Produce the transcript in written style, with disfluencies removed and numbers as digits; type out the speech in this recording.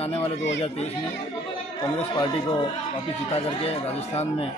आने वाले 2023 में कांग्रेस पार्टी को वापस जीता करके राजस्थान में।